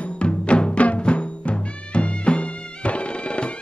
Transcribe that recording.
(no speech)